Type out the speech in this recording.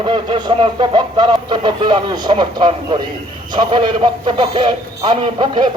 যে সমস্ত বক্তার বক্তব্যকে আমি সমর্থন করি, সকলের বক্তব্যকে আমি বুকে।